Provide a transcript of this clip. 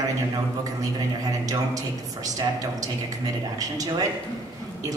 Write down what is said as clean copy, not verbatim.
In your notebook and leave it in your head and don't take the first step, don't take a committed action to it, it